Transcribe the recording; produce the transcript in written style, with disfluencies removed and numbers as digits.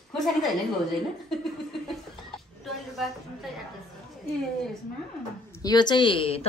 खुर्सानी त होइन नि भाउजू, होइन? टोइलेट बाथरुम चाहिँ एट्याच छ। यो चाहिँ।